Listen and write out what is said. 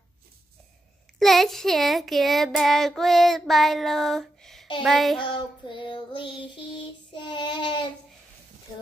Let's check it back with my love. And hopefully he says.